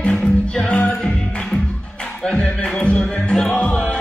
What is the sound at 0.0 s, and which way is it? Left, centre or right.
Music, left.